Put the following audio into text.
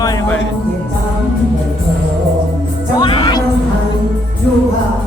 อยไป